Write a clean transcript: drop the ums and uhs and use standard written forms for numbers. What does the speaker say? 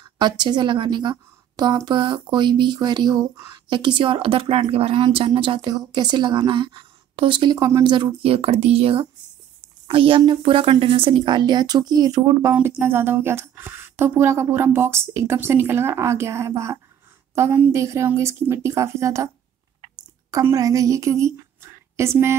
अच्छे से लगाने का। तो आप कोई भी क्वेरी हो या किसी और अदर प्लांट के बारे में हम जानना चाहते हो कैसे लगाना है, तो उसके लिए कमेंट ज़रूर कर दीजिएगा। और ये हमने पूरा कंटेनर से निकाल लिया, चूँकि रूट बाउंड इतना ज़्यादा हो गया था तो पूरा का पूरा बॉक्स एकदम से निकल कर आ गया है बाहर। तो अब हम देख रहे होंगे इसकी मिट्टी काफ़ी ज़्यादा कम रह गई है, क्योंकि इसमें।